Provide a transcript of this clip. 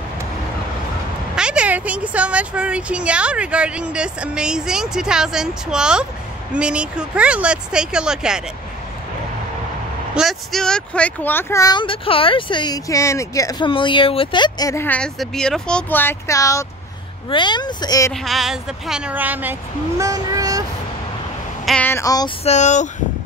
Hi there, thank you so much for reaching out regarding this amazing 2012 Mini Cooper. Let's take a look at it. Let's do a quick walk around the car so you can get familiar with it. It has the beautiful blacked out rims. It has the panoramic moonroof and also